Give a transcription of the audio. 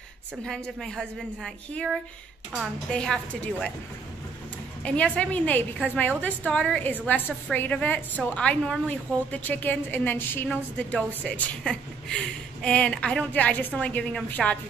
Sometimes if my husband's not here, they have to do it. And yes, I mean they, because my oldest daughter is less afraid of it, so I normally hold the chickens and then she knows the dosage. And I just don't like giving them shots.